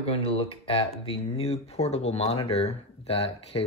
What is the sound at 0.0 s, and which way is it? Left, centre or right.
Speech, centre.